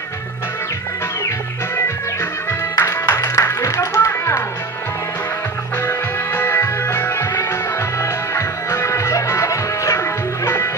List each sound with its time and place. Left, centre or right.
2.8 s music: left
5.9 s music: left